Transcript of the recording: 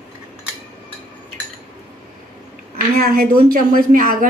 आणि आहे 2 चम्मच मी आगळ.